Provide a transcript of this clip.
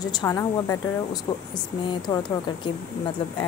जो छाना हुआ बैटर है उसको इसमें थोड़ा थोड़ा करके मतलब।